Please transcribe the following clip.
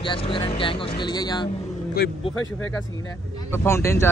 Guest वगैरह इनके आएंगे उसके लिए, यहाँ कोई बुफे शुफे का सीन है। फाउंटेन चल।